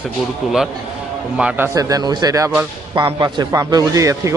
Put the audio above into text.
গরু তোলার মাঠ আছে। দেন ওই সাইডে আবার পাম্প আছে, পাম্পে বুঝি এর থেকে।